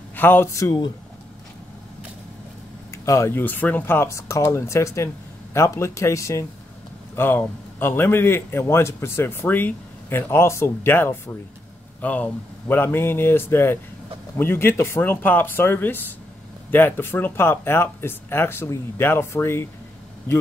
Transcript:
How to use FreedomPop's call and texting application, unlimited and 100% free, and also data free. What I mean is that when you get the FreedomPop service, that the FreedomPop app is actually data free.